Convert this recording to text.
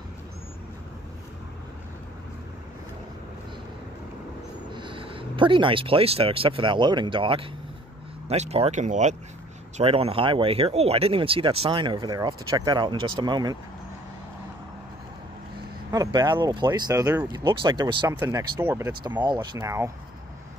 Pretty nice place, though, except for that loading dock. Nice parking lot. It's right on the highway here. Oh, I didn't even see that sign over there. I'll have to check that out in just a moment. Not a bad little place, though. There looks like there was something next door, but it's demolished now.